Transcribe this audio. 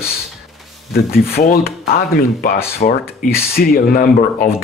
The default admin password is serial number of